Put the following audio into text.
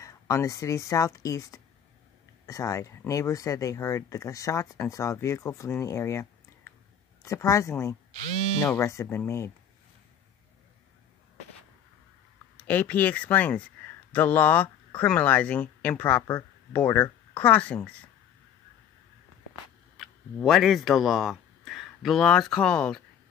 On the city's southeast side. Neighbors said they heard the shots and saw a vehicle fleeing the area. Surprisingly, no arrests have been made. AP explains the law criminalizing improper border crossings. What is the law? The law is called